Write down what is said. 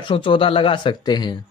814 लगा सकते हैं।